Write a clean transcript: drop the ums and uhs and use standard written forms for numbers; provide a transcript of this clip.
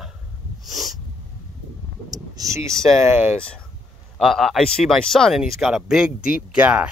She says, I see my son and he's got a big, deep gash.